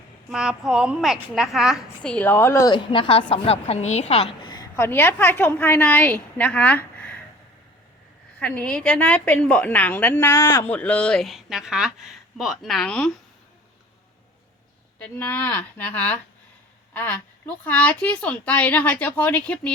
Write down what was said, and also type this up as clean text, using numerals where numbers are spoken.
มาพร้อมแม็กนะคะสี่ล้อเลยนะคะสำหรับคันนี้ค่ะ ขออนุญาตพาชมภายในนะคะ คันนี้จะได้เป็นเบาะหนังด้านหน้าหมดเลยนะคะ เบาะหนัง ด้านหน้านะคะ ลูกค้าที่สนใจนะคะเฉพาะในคลิปนี้